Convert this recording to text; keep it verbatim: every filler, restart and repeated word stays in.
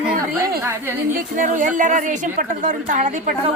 ನೋಡ್ರಿ, ಹಿಂದಿಕ್ನರು ಎಲ್ಲಾರ ರೇಷನ್ ಪಟ್ಟದವ್ರು ಇಂಥ ಹಳದಿ ಪಟ್ಟದ.